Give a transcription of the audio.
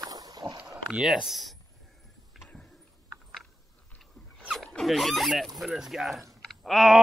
Yes. I'm gonna get the net for this guy. Oh!